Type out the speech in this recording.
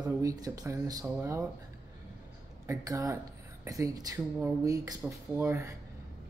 Another week to plan this all out. I got, I think, 2 more weeks before.